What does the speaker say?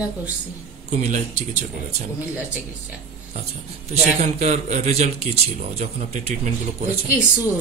করছি। কুমিল্লায় চিকিৎসা করেছেন? কুমিল্লার চিকিৎসা। আচ্ছা, তো সেখানকার রেজাল্ট কি ছিল যখন আপনি ট্রিটমেন্ট গুলো করেছেন? কিছু।